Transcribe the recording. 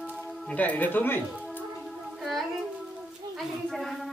Neta ede tume? Kage. Añ gin senoa.